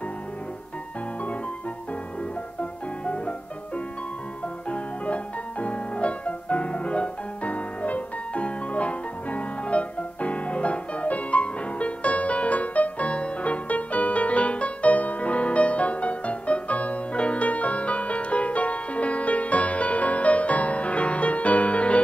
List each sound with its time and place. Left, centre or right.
3.1 s music: left